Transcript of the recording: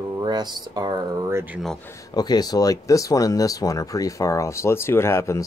The rest are original. Okay, so like this one and this one are pretty far off. So let's see what happens.